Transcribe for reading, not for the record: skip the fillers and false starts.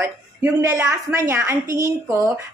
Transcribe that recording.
Yung melasma niya, ang tingin ko,